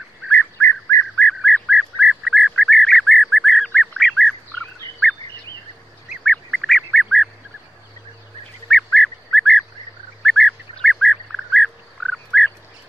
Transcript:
(no speech)